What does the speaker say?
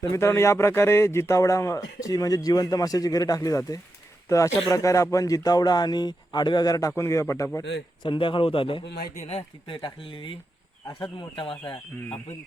तर मित्रांनो, या प्रकारे जितावडाची म्हणजे जिवंत माशाची घरी टाकली जाते. तर अशा प्रकारे आपण जितावडा आणि आडव्या घरा टाकून घेऊया पटापट. संध्याकाळ होत आले. आपण माहिती आहे ना, तिथं टाकलेली असाच मोठा मासा आपण.